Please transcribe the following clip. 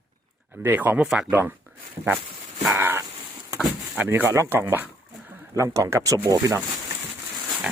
อันเดของมาฝากดองนะครับ อันนี้ก็ล่องกล่องบ่ ล่องกล่องกับสมโอพี่น้อง